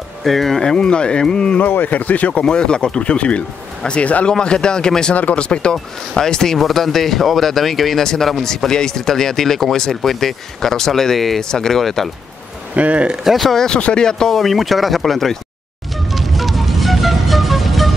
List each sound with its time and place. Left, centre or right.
0.2 s speech: centre
1.6 s speech: left
2.4 s speech: centre
4.3 s speech: centre
12.7 s speech: right
13.1 s speech: centre
13.7 s speech: centre
16.1 s music: centre